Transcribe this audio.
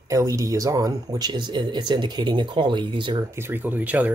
LED is on, which is it's indicating equality. These are equal to each other.